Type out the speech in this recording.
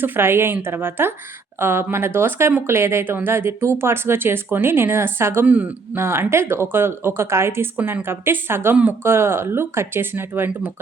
Fry అయిన తర్వాత మన దోసకాయ ముక్కలు ఏదైతే ఉందో అది 2 పార్ట్స్గా చేసుకొని నేను సగం, అంటే ఒక కాయ తీసుకున్నాను కాబట్టి సగం ముక్కలు కట్ చేసినటువంటి ముక్కలు.